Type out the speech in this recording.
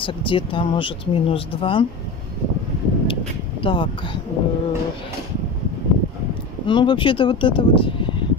Где-то, может, минус 2. Так, ну, вообще-то вот это вот.